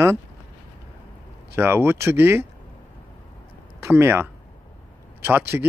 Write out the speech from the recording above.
자, 우측이 타미야, 좌측이.